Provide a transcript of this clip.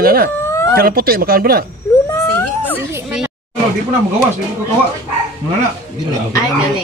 Na. Kaya puti makaan ba na? Sihi man. Di ko na magawas, di ko kawa. Mga na. Ay, kani.